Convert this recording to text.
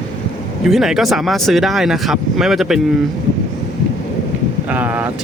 อยู่ที่ไหนก็สามารถซื้อได้นะครับ ไม่ว่าจะเป็น